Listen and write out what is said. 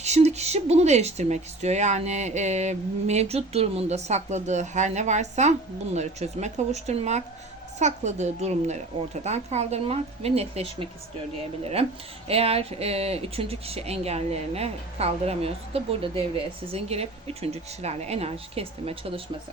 Şimdi kişi bunu değiştirmek istiyor. Yani mevcut durumunda sakladığı her ne varsa bunları çözüme kavuşturmak, sakladığı durumları ortadan kaldırmak ve netleşmek istiyor diyebilirim. Eğer üçüncü kişi engellerini kaldıramıyorsa da burada devreye sizin girip üçüncü kişilerle enerji kestirme çalışması.